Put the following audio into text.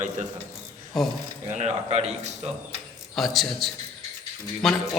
বাড়িতে থাকে। ও। এখানে রাখা রিস্ক তো। আচ্ছা আচ্ছা, মানে।